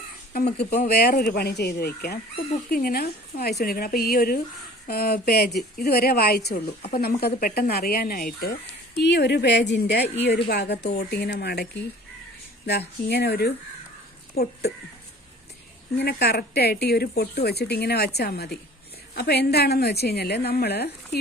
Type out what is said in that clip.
നമുക്കിപ്പോൾ വേറൊരു പണി ചെയ്ത് വെക്കാം. ഇപ്പോൾ ബുക്ക് ഇങ്ങനെ വായിച്ചുകൊണ്ടിരിക്കണം. അപ്പോൾ ഈ ഒരു പേജ് ഇതുവരെ വായിച്ചുള്ളൂ. അപ്പോൾ നമുക്കത് പെട്ടെന്ന് അറിയാനായിട്ട് ഈ ഒരു പേജിന്റെ ഈ ഒരു ഭാഗത്തോട്ട് ഇങ്ങനെ മടക്കി ഇതാ ഇങ്ങനെ ഒരു പൊട്ട് ഇങ്ങനെ കറക്റ്റായിട്ട് ഈ ഒരു പൊട്ട് വെച്ചിട്ട് ഇങ്ങനെ വച്ചാൽ മതി. അപ്പോൾ എന്താണെന്ന് വെച്ച് കഴിഞ്ഞാൽ നമ്മൾ ഈ